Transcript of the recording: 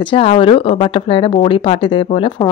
ആ ഒരു ബട്ടർഫ്ലൈയുടെ body part ഇതേപോലെ.